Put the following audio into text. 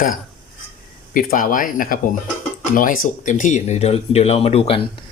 ก็ ปิดฝาไว้นะครับผม รอให้สุกเต็มที่เดี๋ยวเรามาดูกัน